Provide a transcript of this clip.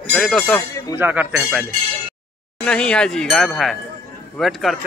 चलिए दोस्तों पूजा करते हैं पहले। नहीं है जी, गायब है, वेट करते।